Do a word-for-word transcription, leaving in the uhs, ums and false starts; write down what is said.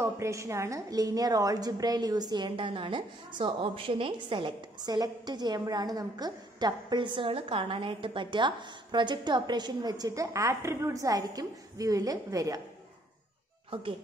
Operation ആണ് linear ഓൾജിബ്രയിൽ use ചെയ്യേണ്ടതെന്നാണ്. So option A select. Select ചെയ്യുമ്പോഴാണ് നമുക്ക് ടപ്പിൾസുകൾ കാണാനായിട്ട് പറ്റുക. പ്രൊജക്റ്റ് ഓപ്പറേഷൻ വെച്ചിട്ട് ആട്രിബ്യൂട്ട്സ് ആയിരിക്കും വ്യൂവിൽ വരിക. ഓക്കെ.